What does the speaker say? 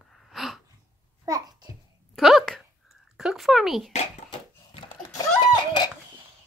What? Cook. Cook for me. Okay.